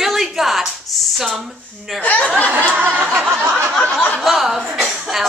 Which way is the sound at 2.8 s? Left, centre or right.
Right.